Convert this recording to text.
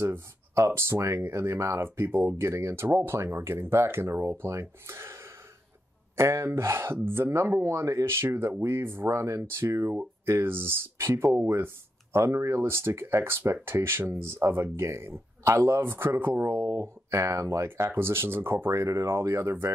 Upswing in the amount of people getting into role-playing or getting back into role-playing. And the number one issue that we've run into is people with unrealistic expectations of a game. I love Critical Role and like Acquisitions Incorporated and all the other